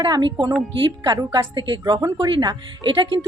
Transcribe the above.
আমি কোনো গিফট কারুর কাছ থেকে গ্রহণ করি না, এটা কিন্তু।